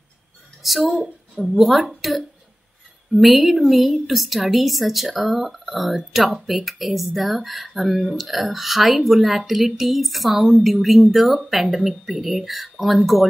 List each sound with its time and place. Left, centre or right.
0.6 s a woman's voice: centre